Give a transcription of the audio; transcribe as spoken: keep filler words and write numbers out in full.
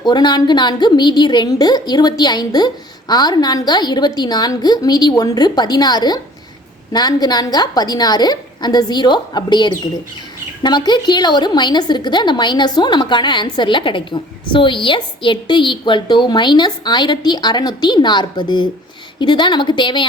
ஒரு நான்கு நான்கு, மீதி ரெண்டு, இருபத்தி ஐந்து. ஆறு நான்கா இருபத்தி நான்கு, மீதி ஒன்று, பதினாறு. நான்கு நான்கா பதினாறு. அந்த ஜீரோ அப்படியே இருக்குது. நமக்கு கீழே ஒரு மைனஸ் இருக்குது. அந்த மைனஸும் நமக்கான ஆன்சரில் கிடைக்கும். ஸோ எஸ் எட்டு equal to minus ஆயிரத்தி அறநூற்றி நாற்பது. இதுதான் நமக்கு தேவையான.